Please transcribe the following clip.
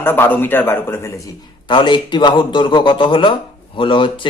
আমরা 12 মিটার বার করে ফেলেছি। তাহলে একটি বাহুর দৈর্ঘ্য কত হলো? হলো হচ্ছে।